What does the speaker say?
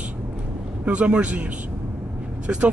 Meus amorzinhos. Vocês estão